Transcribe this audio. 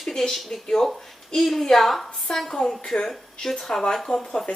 Hiçbir değişiklik yok. Il y a 5 ans que je travaille comme professeur.